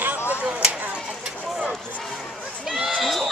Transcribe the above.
Out the door. Out.